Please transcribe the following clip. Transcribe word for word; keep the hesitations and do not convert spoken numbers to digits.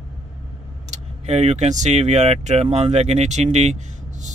Here you can see we are at uh, Malmvägen eighteen D.